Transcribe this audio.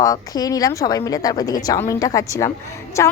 খেয়ে নিলাম সবাই মিলে। তারপর এদিকে চাউমিনটা খাচ্ছিলাম।